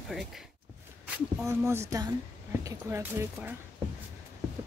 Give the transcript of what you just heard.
Park almost done, পার্কে ঘোরাঘুরি করা। তো।